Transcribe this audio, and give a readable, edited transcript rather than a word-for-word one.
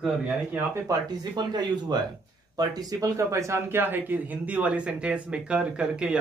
कर, यानी कि यहाँ पे पार्टिसिपल का यूज हुआ है। पार्टिसिपल का पहचान क्या है कि हिंदी वाले सेंटेंस में कर, करके या।